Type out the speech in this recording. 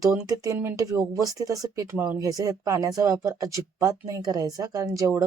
2 ते 3 मिनिटं व्यवस्थित असं पीठ मळून घ्यायचं. यात पाण्याचा वापर अजिबात नाही करायचा, कारण जेवढं